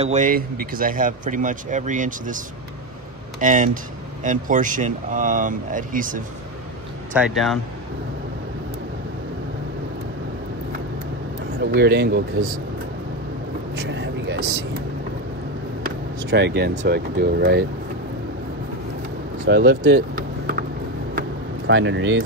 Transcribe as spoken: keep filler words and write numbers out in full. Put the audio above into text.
Way because I have pretty much every inch of this end end portion um, adhesive tied down. I'm at a weird angle because I'm trying to have you guys see. Let's try again so I can do it right. So I lift it, find underneath.